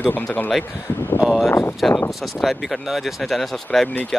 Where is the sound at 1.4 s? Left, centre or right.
Left.